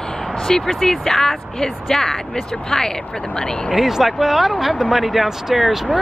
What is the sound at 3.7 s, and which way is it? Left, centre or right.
Speech, centre.